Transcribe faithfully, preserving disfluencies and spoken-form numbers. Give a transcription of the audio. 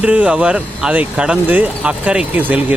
அவர் அதை கடந்து அக்கரைக்கு செல்கிறார்.